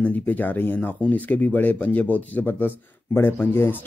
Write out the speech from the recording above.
नली पे जा रही हैं। नाखून इसके भी बड़े पंजे, बहुत ही ज़बरदस्त बड़े पंजे हैं।